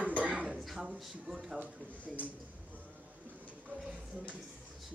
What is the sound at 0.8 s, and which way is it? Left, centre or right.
Speech, centre.